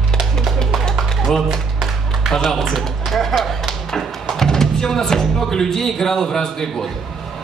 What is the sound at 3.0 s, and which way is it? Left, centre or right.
Tap, centre.